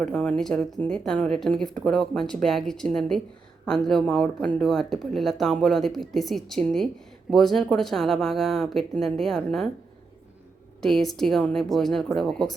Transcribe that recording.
అవన్నీ జరుగుతుంది. తను రిటర్న్ గిఫ్ట్ కూడా ఒక మంచి బ్యాగ్ ఇచ్చిందండి. అందులో మామిడి పండు, అరటిపళ్ళు ఇలా తాంబూలం అది పెట్టేసి ఇచ్చింది. భోజనాలు కూడా చాలా బాగా పెట్టిందండి అరుణ. టేస్టీగా ఉన్నాయి భోజనాలు కూడా. ఒక్కొక్కసారి.